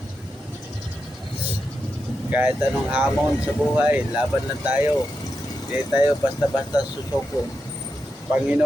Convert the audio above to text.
Kahit anong hamon sa buhay, laban lang tayo. Hindi tayo basta-basta susuko. Panginoon.